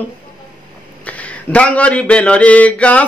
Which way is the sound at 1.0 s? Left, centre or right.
Left.